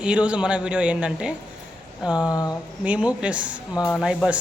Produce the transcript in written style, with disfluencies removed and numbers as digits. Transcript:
ఈరోజు మన వీడియో ఏంటంటే మేము ప్లస్ మా నైబర్స్.